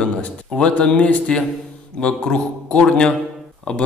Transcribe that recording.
В этом месте вокруг корня.